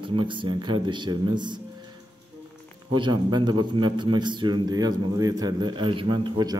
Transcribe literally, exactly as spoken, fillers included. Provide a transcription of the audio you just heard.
Yaptırmak isteyen kardeşlerimiz "Hocam, ben de bakım yaptırmak istiyorum." diye yazmaları yeterli. Ercüment Hocam.